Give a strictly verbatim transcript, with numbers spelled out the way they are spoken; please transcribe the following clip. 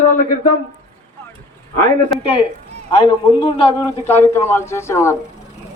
క్రితం ఆయన అంటే ఆయన ముందుండి అభివృద్ధి కార్యక్రమాలు చేసేవారు.